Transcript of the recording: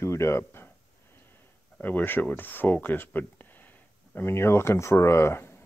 Chewed up. I wish it would focus, but I mean, you're looking for a